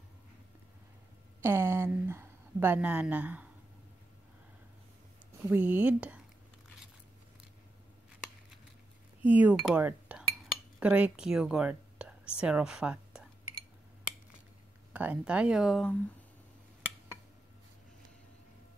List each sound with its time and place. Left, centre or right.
1.4 s a woman's voice: centre
5.4 s speech: centre
9.2 s a woman's voice: centre
14.9 s speech: centre